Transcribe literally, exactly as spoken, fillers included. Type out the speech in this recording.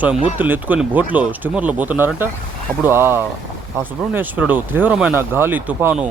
స్వామి మూర్తులను ఎత్తుకొని బోట్లో స్టీమర్లో పోతున్నారంట. అప్పుడు ఆ ఆ సుబ్రహ్మణ్యేశ్వరుడు తీవ్రమైన గాలి తుఫాను.